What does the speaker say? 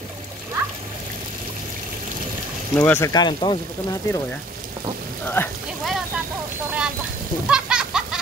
Me voy a acercar entonces, porque me tiro ya. Y bueno, tanto Torrealba.